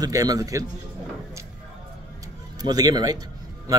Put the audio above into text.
A gamer as a kid. Was a gamer, right?